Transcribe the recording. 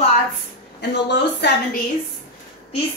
Lots in the low 70s. These